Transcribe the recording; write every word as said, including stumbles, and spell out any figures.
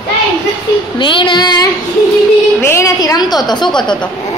વેણ વેણથી રમતો હતો. શું કરતો હતો?